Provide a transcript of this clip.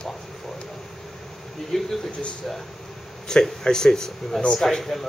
Before, though. You could just Say, I say no Skype him.